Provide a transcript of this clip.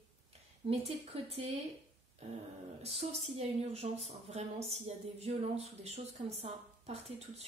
Mettez de côté, sauf s'il y a une urgence, hein, vraiment, s'il y a des violences ou des choses comme ça, partez tout de suite.